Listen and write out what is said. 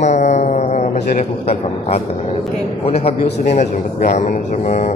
مجالات مختلفة متعددة يعني. واللي حاب يوصل ينجم بالطبيعة، ما نجم.